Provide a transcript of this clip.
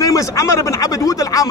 Name is Amr ibn Abd Wud al.